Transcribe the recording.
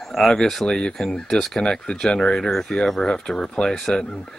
Obviously you can disconnect the generator if you ever have to replace it and